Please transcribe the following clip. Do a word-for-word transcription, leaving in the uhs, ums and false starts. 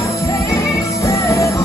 Tasted.